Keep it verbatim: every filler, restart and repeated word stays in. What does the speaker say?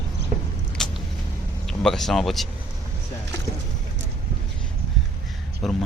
ரொம்ப கஷ்டமாக போச்சு. ஒரு.